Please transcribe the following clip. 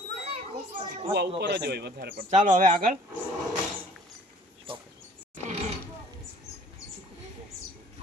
કુવા ઉપર જ હોય વધારે પડતા. ચાલો, હવે આગળ. સ્ટોપ.